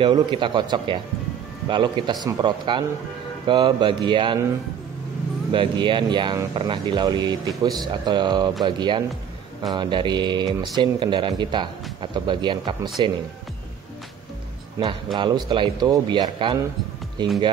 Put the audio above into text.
Dahulu kita kocok ya, lalu kita semprotkan ke bagian yang pernah dilalui tikus atau bagian dari mesin kendaraan kita atau bagian kap mesin ini. Nah, lalu setelah itu biarkan hingga